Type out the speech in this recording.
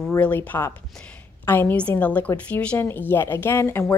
Really pop. I am using the LiquidFusion yet again, and we're